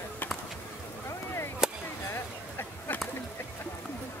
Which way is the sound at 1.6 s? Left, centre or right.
Centre.